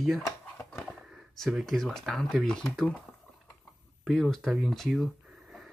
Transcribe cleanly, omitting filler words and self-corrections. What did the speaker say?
Se ve que es bastante viejito, pero está bien chido.